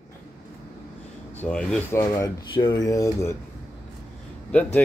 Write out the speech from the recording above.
So I just thought I'd show you that it doesn't take